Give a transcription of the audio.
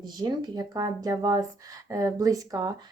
Жінки, яка для вас близька.